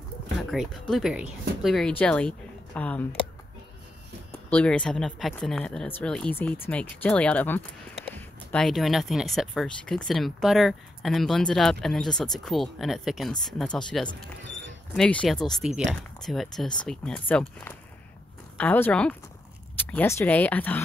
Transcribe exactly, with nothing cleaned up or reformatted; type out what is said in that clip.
Not grape, blueberry, blueberry jelly. Um, blueberries have enough pectin in it that it's really easy to make jelly out of them by doing nothing except for she cooks it in butter and then blends it up and then just lets it cool and it thickens, and that's all she does. Maybe she adds a little stevia to it to sweeten it. So I was wrong. Yesterday I thought